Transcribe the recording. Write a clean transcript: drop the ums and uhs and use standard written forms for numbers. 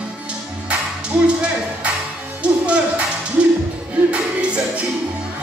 Who's first? Who's first? It's a Jew.